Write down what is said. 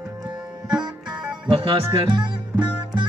و خاص کر۔